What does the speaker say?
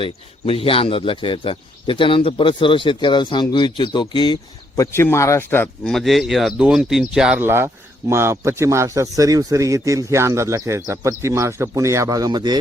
आहे. म्हणजे हे अंदाज लक्षात यायचा. त्याच्यानंतर परत सर्व शेतकऱ्याला सांगू इच्छितो की पश्चिम महाराष्ट्रात म्हणजे 2, 3, 4ला पश्चिम महाराष्ट्रात सरी सरी येतील हे अंदाज लक्षात यायचा. पश्चिम महाराष्ट्र, पुणे या भागामध्ये.